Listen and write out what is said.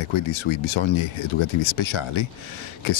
Quelli sui bisogni educativi speciali, che